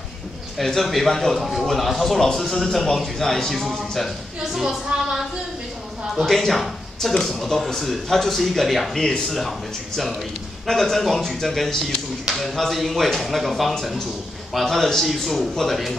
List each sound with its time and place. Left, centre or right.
0.6 s a man's voice: centre
4.4 s a woman's voice: centre
6.2 s speech: centre
10.7 s a man's voice: centre